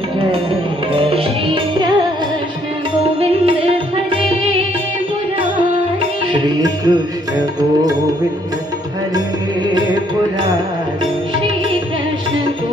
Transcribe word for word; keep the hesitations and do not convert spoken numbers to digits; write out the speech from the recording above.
Jai Jai. Shri Krishna Govind Hare Murari. Shri Krishna Govind Hare Murari. Shri Krishna.